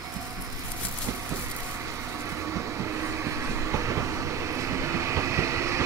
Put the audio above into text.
(no speech)